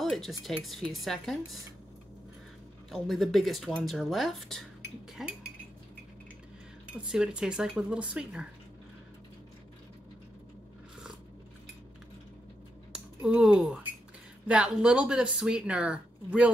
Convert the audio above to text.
It just takes a few seconds. Only the biggest ones are left. Okay. Let's see what it tastes like with a little sweetener. Ooh, that little bit of sweetener really